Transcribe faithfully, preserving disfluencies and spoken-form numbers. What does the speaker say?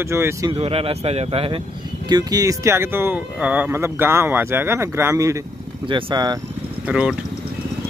जो सिंधोरा रास्ता जाता है, क्योंकि इसके आगे तो आ, मतलब गांव आ जाएगा ना, ग्रामीण जैसा रोड।